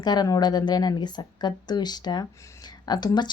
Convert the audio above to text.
ನೋಡೋದಂದರೆ ನನಗೆ ಸಖತ್ತು ಇಷ್ಟ. ತುಂಬ.